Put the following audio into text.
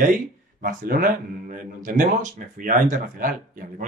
Ahí, Barcelona, no entendemos, me fui a Internacional y hablé con